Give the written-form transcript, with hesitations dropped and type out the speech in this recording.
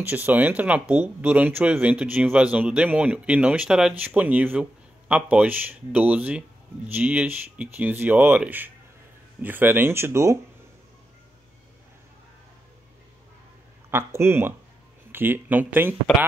Só entra na pool durante o evento de invasão do demônio e não estará disponível após 12 dias e 15 horas. Diferente do Akuma, que não tem prazo.